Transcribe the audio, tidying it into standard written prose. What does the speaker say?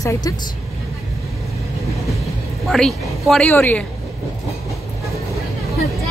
Excited? पढ़ी पढ़ी हो रही है।